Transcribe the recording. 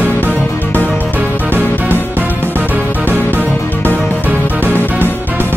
(no speech)